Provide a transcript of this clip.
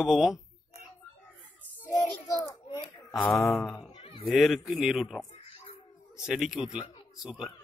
போவோம். வேருக்கு நீர் ஊட்டுறோம், செடிக்கு ஊற்றல. சூப்பர்.